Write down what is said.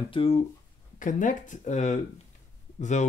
To connect those